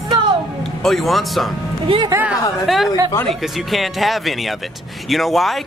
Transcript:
Some. Oh, you want some? Yeah. That's really funny, because you can't have any of it. You know why?